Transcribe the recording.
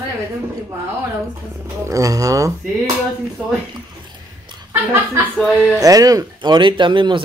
De última hora busca su ropa. Ajá. Sí, yo así soy. Yo así soy. Él ahorita mismo.